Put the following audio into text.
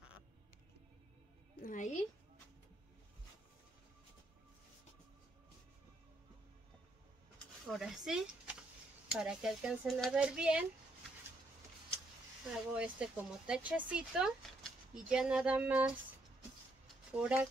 Ahí. Ahora sí, para que alcancen a ver bien, hago este como tachecito y ya nada más por